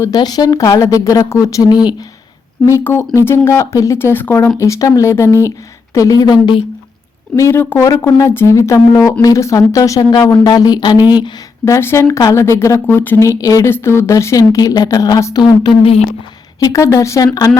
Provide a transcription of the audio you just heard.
దర్శన్ కాళ్ళ దగ్గర కూర్చుని, మీకు నిజంగా పెళ్లి చేసుకోవడం ఇష్టం లేదని తెలియదండి, మీరు కోరుకున్న జీవితంలో మీరు సంతోషంగా ఉండాలి అని దర్శన్ కాళ్ళ దగ్గర కూర్చుని ఏడుస్తూ దర్శన్కి లెటర్ రాస్తూ ఉంటుంది. ఇక దర్శన్ అన్న.